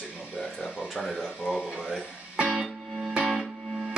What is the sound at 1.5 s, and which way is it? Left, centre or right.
Speech, centre.